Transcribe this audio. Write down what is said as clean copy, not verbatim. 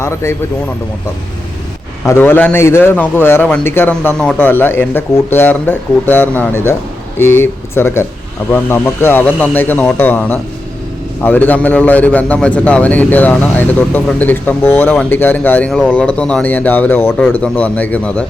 6 type ട്യൂണുണ്ട് മൊത്തം. അതുപോലെ തന്നെ ഇത് നമുക്ക് വേറെ വണ്ടിക്കാരൻ തന്ന ഓട്ടോ അല്ല, എന്റെ കൂട്ടുകാരന്റെ കൂട്ടുകാരനാണിത്, ഈ ചെറുക്കൻ. അപ്പം നമുക്ക് അവൻ തന്നേക്കുന്ന ഓട്ടോ ആണ്. അവർ തമ്മിലുള്ള ഒരു ബന്ധം വെച്ചിട്ട് അവന് കിട്ടിയതാണ്. അതിന്റെ തൊട്ട് ഫ്രണ്ടിൽ ഇഷ്ടംപോലെ വണ്ടിക്കാരും കാര്യങ്ങളും ഉള്ളിടത്തുനിന്നാണ് ഞാൻ രാവിലെ ഓട്ടോ എടുത്തുകൊണ്ട് വന്നേക്കുന്നത്.